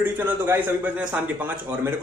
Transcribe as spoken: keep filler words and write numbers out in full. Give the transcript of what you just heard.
Channel. तो guys अभी बज रहे हैं शाम के पांच और मेरे को।